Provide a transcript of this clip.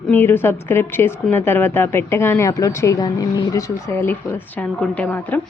మీరు సబ్స్క్రైబ్ చేసుకున్న తర్వాత పెట్టగానే, అప్లోడ్ చేయగానే మీరు చూసేయాలి ఫస్ట్ అనుకుంటే మాత్రం.